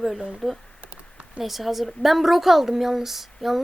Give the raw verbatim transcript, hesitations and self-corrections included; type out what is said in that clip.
Böyle oldu. Neyse, hazır. Ben Brock aldım yalnız. Yanlış.